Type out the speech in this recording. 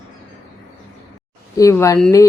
ఇవన్నీ.